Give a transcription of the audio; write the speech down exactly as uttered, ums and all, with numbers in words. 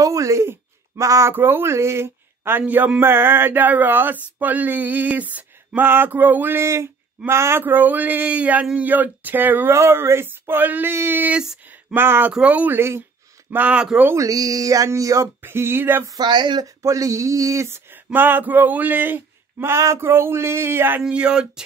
Rowley, Mark Rowley, and your murderous police. Mark Rowley, Mark Rowley, and your terrorist police. Mark Rowley, Mark Rowley, and your pedophile police. Mark Rowley, Mark Rowley, and your